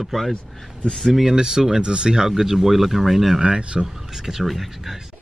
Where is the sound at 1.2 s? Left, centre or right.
Centre.